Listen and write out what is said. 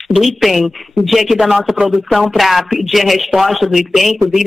Do IPEM. Pedi aqui da nossa produção para pedir a resposta do IPEM, inclusive.